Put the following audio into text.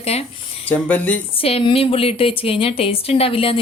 ചെമ്പല്ലി ചെമ്മീൻ പുള്ളി ഇട്ട് വെച്ച് കഴിഞ്ഞാൽ ടേസ്റ്റ് ഉണ്ടാവില്ല എന്ന്.